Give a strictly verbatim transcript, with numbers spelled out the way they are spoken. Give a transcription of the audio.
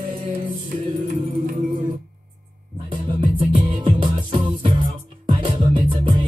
I never meant to give you mushrooms, girl. I never meant to bring.